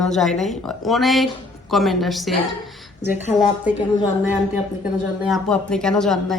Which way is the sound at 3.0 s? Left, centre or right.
Left.